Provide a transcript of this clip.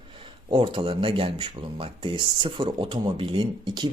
Ortalarına gelmiş bulunmaktayız. Sıfır otomobilin